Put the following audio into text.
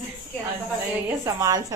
नहीं, ये संभाल।